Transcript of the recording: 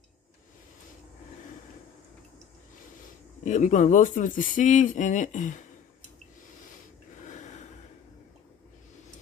Yeah, we're going to roast it with the seeds in it.